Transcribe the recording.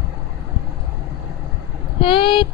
এই।